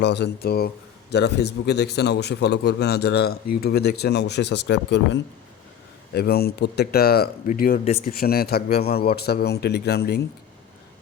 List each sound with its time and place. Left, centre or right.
0.0 s a man's voice: left
6.1 s a man's voice: left